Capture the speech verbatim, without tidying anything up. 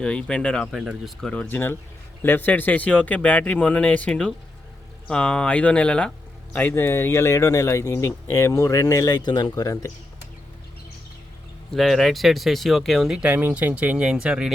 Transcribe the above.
ఈ ఫెండర్ ఆ ఫెండర్ చూసుకోరు original. Left side chassis okay. Battery మొన్ననే వేసిండు ఆ, ఐదో నెలల ఐదు ఇవాళ ఏడో నెల ఇది ఎండింగ్ ఏ మూడు రెండు నెలలు అవుతుంది అనుకోరు అంతే. రైట్ సైడ్ సెసి ఓకే ఉంది. Timing change change అయింది సార్. రీడింగ్.